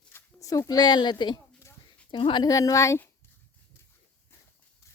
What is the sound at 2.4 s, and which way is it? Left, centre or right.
Speech, left.